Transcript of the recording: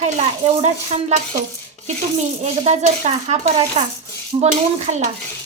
खायला एवढा छान लागतो की तुम्ही एकदा जर का हा पराठा बनवून खाल्ला.